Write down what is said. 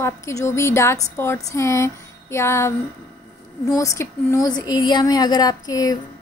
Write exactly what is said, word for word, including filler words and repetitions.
आपके जो भी डार्क स्पॉट्स हैं या नोज़ के नोज़ एरिया में अगर आपके।